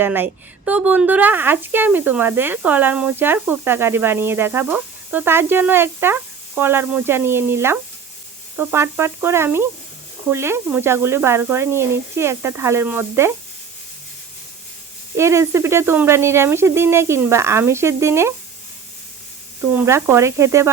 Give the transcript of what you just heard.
জানাই। তো বন্ধুরা, আজকে আমি তোমাদের কলার মোচার কোপ্তাকারি বানিয়ে দেখাবো। তো তার জন্য একটা কলার মোচা নিয়ে নিলাম। তো পাট পাট করে আমি খুলে মোচাগুলি বার করে নিয়ে নিচ্ছি একটা থালের মধ্যে। এই রেসিপিটা তোমরা নিরামিষের দিনে কিংবা আমিষের দিনে তোমরা করে খেতে।